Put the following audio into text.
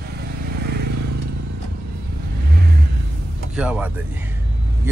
क्या बात है जी।